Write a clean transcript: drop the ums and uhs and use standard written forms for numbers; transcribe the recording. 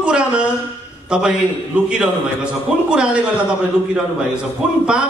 कुरामा तपाईँ लुकिरहनु भएको छ? कुन कुराले गर्दा तपाईँ लुकिरहनु भएको छ? कुन पाप?